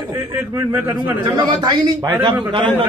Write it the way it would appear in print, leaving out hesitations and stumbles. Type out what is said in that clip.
एक मिनट मैं करूंगा ना। जब मैं वहां था ही नहीं। भाई साहब।